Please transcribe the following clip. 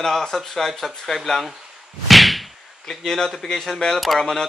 Nakaka-subscribe, subscribe lang. Click nyo yung notification bell para.